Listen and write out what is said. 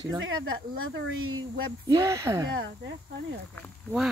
You know? They have that leathery web foot. Yeah. Yeah, they're funny looking. Wow.